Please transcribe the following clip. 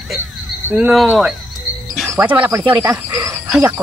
No. Voy a llamar a la policía ahorita. Ay, ya.